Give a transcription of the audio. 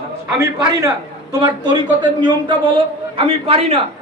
আমি পারি না। তোমার তরিকতের নিয়মটা বলো, আমি পারি না।